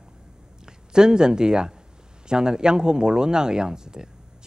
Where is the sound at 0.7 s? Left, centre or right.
Right.